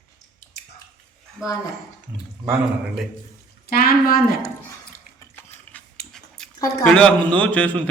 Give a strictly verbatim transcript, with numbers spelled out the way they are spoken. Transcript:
బాగుంది. బాగానే ఉన్నారండి. చాలా బాగుంది. పెళ్ళి ముందు చేసుకుని.